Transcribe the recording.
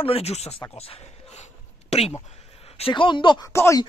Non è giusta sta cosa. Primo. Secondo, poi.